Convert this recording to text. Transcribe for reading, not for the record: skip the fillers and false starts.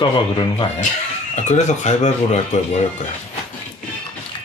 까봐 그러는 거 아니야? 아, 그래서 가위바위보를 할 거야, 뭐 할 거야?